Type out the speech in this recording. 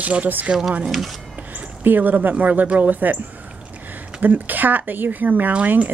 I'll just go on and be a little bit more liberal with it. The cat that you hear meowing